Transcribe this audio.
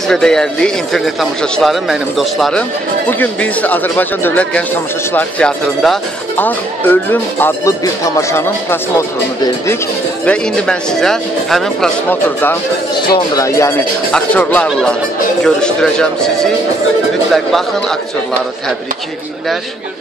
Və dəyərli internet tamaşaçılarım, mənim dostlarım. Bugün biz Azərbaycan Dövlət Gənc Tamaşaçılar Teatrında Ağ Ölüm adlı bir tamaşanın prosmotrunu verdik və indi mən sizə həmin prosmotrdan sonra, yəni aktyorlarla görüşdürəcəm sizi. Mütləq baxın, aktyorları təbrik eləyirlər.